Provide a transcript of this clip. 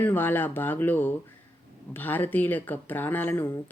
వాలా బాగ్లో భారతీయుల యొక్క ప్రాణాలను.